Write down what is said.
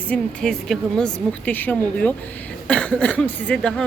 Bizim tezgahımız muhteşem oluyor. Size daha